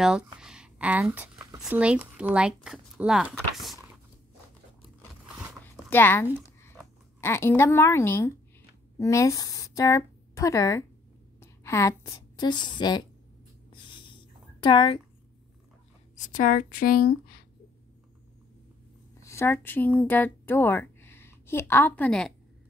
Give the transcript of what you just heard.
And sleep like logs. Then, in the morning, Mr. Potter had to sit searching the door. He opened it.